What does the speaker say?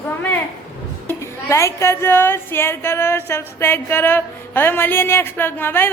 ગમે લાઈક કરજો, શેર કરો, સબસ્ક્રાઈબ કરો. હવે મળીએ નેક્સ્ટ બ્લોગમાં. બાય.